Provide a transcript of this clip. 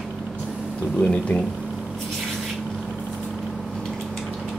To do anything.